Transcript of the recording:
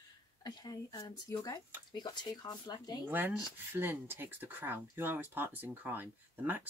Okay, so your go. We've got two cards left, Dean. When Flynn takes the crown, who are his partners in crime? The Max.